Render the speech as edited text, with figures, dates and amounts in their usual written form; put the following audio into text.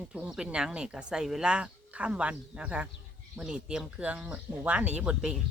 ถุงเป็นหยังนี่ก็ใส่เวลาข้ามวันนะคะมื้อนี้เตรียมเครื่องมื้อวานนี่ยายบดไป